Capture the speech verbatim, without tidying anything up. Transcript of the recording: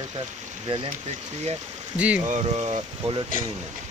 Sir, Valium fix है जी और polythene है।